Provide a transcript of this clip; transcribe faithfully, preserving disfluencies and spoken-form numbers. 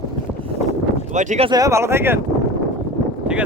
তো ভাই ঠিক আছে, হ্যাঁ, ভালো থাকেন। ঠিক আছে।